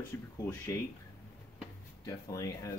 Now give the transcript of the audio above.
Super cool shape. Definitely has